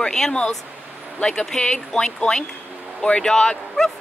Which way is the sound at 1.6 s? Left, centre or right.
Centre.